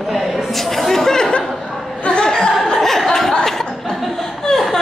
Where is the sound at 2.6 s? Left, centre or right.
Centre.